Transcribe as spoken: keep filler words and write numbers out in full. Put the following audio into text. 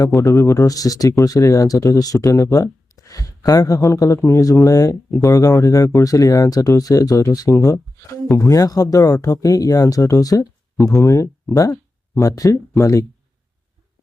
পদবী পদৰ সৃষ্টি কৰিছিল? ইয়াৰ আনচাৰটো হৈছে চুতেনফা। কাৰ শাসনকালত মিৰি জুমলাই গড়গাঁও অধিকাৰ কৰিছিল? ইয়াৰ আনচাৰটো হৈছে জয়ধ্বজ সিংহ। ভূঞা শব্দৰ অৰ্থ কি? ইয়াৰ আনচাৰটো হৈছে ভূমিৰ বা মাটিৰ মালিক।